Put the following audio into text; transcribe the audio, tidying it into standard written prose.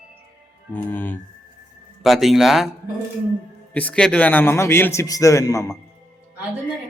ம், பார்த்தீங்களா? Biscuit வேணாமாம்மா, wheel chips தான் வேணுமாம்மா. அதுதான்.